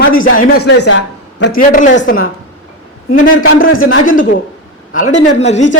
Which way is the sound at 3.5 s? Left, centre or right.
Left.